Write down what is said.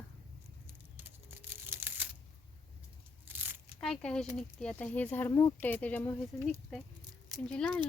काय काय ह्याची निघते. आता हे झाड मोठं आहे त्याच्यामुळे ह्याचं निघतंय, म्हणजे लहान.